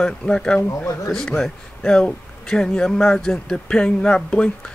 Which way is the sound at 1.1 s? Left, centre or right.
Centre.